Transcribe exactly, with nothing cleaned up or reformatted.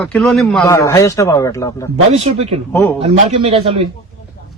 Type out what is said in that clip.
किलोनी माल गेला. हायेस्ट भाव भेटला आपला. बावीस रुपये किलो? हो. आणि मार्केटमध्ये काय चालू आहे?